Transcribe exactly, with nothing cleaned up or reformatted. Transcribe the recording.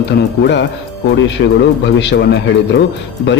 ಅಂತನೂ ಕೂಡ ಕೋಡಿ ಶ್ರೀಗಳು ಭವಿಷ್ಯವನ್ನು ಹೇಳಿದರು. ಬರೀ.